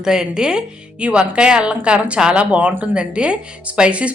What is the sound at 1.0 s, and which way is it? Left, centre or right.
Speech, right.